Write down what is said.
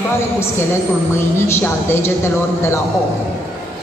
Cu scheletul mâinii și al degetelor de la om.